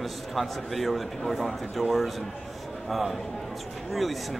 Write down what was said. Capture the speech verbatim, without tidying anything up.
This concept video where the people are going through doors, and um, it's really cinematic.